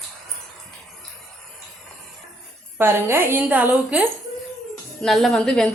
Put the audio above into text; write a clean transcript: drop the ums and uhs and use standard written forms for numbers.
பாருங்கள், இந்த அளவுக்கு நல்லா வந்து வெந்து.